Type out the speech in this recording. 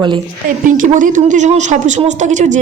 বলে, এই পিঙ্কি বৌদি, তুমি তো যখন সব সমস্ত কিছু।